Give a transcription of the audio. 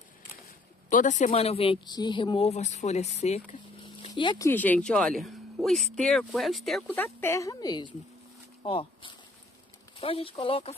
Toda semana eu venho aqui, removo as folhas secas. E aqui, gente, olha, o esterco é o esterco da terra mesmo, ó. Então a gente coloca